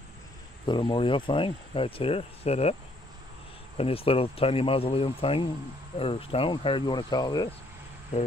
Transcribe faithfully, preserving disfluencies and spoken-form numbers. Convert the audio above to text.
Little memorial thing right there, set up. And this little tiny mausoleum thing, or stone, however you want to call this. There.